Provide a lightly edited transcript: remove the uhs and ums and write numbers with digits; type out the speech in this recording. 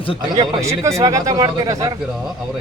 ಪಕ್ಷಕ್ಕೂ ಸ್ವಾಗತ ಮಾಡ್ತೀರಾ ಸರ್? ಅವರ.